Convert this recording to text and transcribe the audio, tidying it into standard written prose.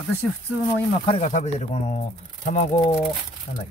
私普通の今彼が食べてるこの卵、なんだっけ。